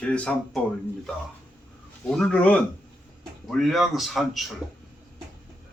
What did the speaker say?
계산법입니다. 오늘은 물량 산출.